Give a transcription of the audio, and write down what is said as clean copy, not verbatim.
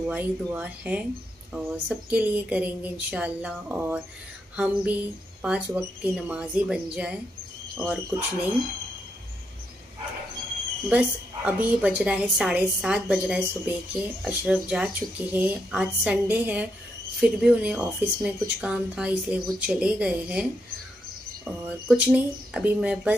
दुआ ही दुआ है और सबके लिए करेंगे इंशाअल्लाह। और हम भी 5 वक्त की नमाज़ी बन जाए और कुछ नहीं। बस अभी बज रहा है 7:30 बज रहा है सुबह के। अशरफ जा चुके हैं। आज संडे है, फिर भी उन्हें ऑफिस में कुछ काम था इसलिए वो चले गए हैं। और कुछ नहीं, अभी मैं बस।